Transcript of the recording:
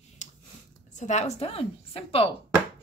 So that was done. Simple.